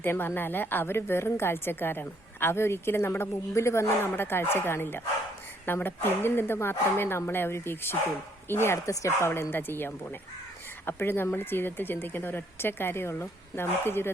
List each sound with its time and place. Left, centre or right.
0.0 s a woman's voice: left